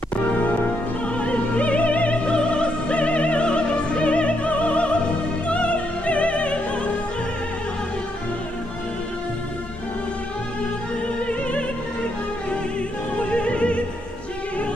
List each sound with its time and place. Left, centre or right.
0.2 s music: left
1.0 s opera: left
13.2 s opera: left